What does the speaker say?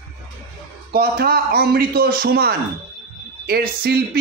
কথা অমৃত সমান এর শিল্পী।